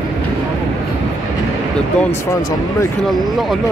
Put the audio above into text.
The Dons fans are making a lot of noise.